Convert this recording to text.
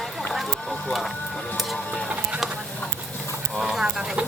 ครอบครัว อ๋อ